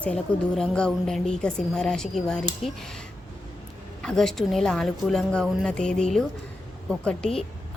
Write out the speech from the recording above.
సమస్యలకు దూరంగా ఉండండి. ఇక సింహరాశికి వారికి ఆగస్టు నెల అనుకూలంగా ఉన్న తేదీలు 1.